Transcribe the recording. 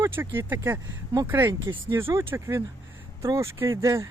І таке мокренький сніжочок, він трошки йде.